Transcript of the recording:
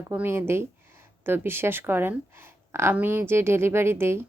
কমিয়ে দেই। তো বিশ্বাস করেন, আমি যে ডেলিভারি দেই।